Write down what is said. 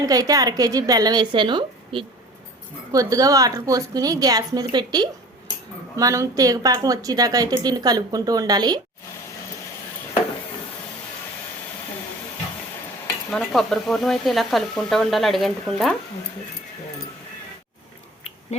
అయితే అర కేజీ బెల్లం వేసాను. కొద్దిగా వాటర్ పోసుకుని గ్యాస్ మీద పెట్టి మనం తీగపాకం వచ్చేదాకా అయితే దీన్ని కలుపుకుంటూ ఉండాలి. మన కొబ్బరి పూర్ణం అయితే ఇలా కలుపుకుంటూ ఉండాలి అడుగంటకుండా.